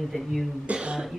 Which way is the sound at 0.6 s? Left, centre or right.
Right.